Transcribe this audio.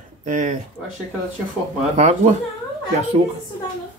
É. Eu achei que ela tinha formado. Água e açúcar.